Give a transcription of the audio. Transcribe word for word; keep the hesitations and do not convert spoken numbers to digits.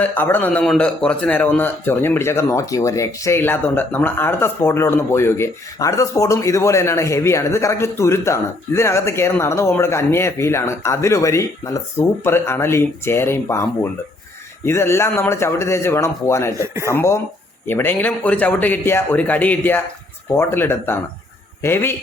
അവിടെ നിന്നും കൊണ്ട് കുറച്ച് നേരം ഒന്ന് ചൊറിഞ്ഞും പിടിച്ചൊക്കെ നോക്കി, ഒരു രക്ഷയില്ലാത്തതുകൊണ്ട് നമ്മൾ അടുത്ത സ്പോട്ടിലോട്ടൊന്ന് പോയി നോക്കി. അടുത്ത സ്പോട്ടും ഇതുപോലെ തന്നെയാണ്, ഹെവിയാണ്. ഇത് കറക്റ്റ് തുരുത്താണ്. ഇതിനകത്ത് കയറി നടന്നു പോകുമ്പോഴൊക്കെ അന്യായ ഫീലാണ്. അതിലുപരി നല്ല സൂപ്പർ അണലിയും ചേരയും പാമ്പും ഉണ്ട്. ഇതെല്ലാം നമ്മൾ ചവിട്ടി തേച്ച് വേണം പോകാനായിട്ട്. സംഭവം എവിടെയെങ്കിലും ഒരു ചവിട്ട് കിട്ടിയ, ഒരു കടി കിട്ടിയ സ്പോട്ടിലെടുത്താണ് ഹെവി.